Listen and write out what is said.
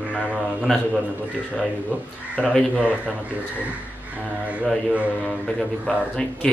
अब गुनासो गर्नुभयो, त्यो स्वाभाविक हो। तर अहिलेको अवस्थामा त्यो छैन र यो वैकल्पिक पावर चाहिँ के।